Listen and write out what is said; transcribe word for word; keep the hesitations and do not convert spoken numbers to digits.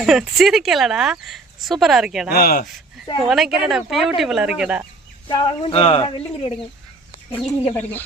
சிரிக்கலடா, சூப்பரா இருக்கேடா. உனக்கு என்னடா, பியூட்டிஃபுல்லா இருக்கேடா. வெள்ளிங்கிரி எடுங்க, வெள்ளிங்கிரி பாருங்க.